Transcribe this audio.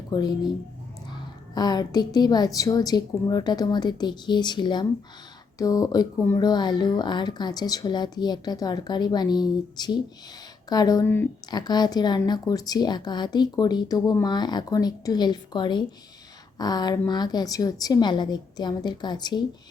করিনি। আর দেখতেই পাচ্ছ যে কুমড়োটা তোমাদের দেখিয়েছিলাম, তো ওই কুমড়ো আলু আর কাঁচা ছোলা দিয়ে একটা তরকারি বানিয়ে নিচ্ছি। কারণ একা হাতে রান্না করছি, একা হাতেই করি, তবু মা এখন একটু হেল্প করে। আর মা গেছে হচ্ছে মেলা দেখতে আমাদের কাছেই।